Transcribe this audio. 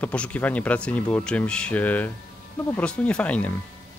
To poszukiwanie pracy nie było czymś no po prostu niefajnym.